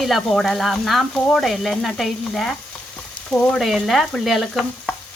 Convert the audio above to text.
இல்லை போடலாம். நான் போட இல்லை, என்னட்ட இல்லை போட இல்லை. பிள்ளைகளுக்கும்.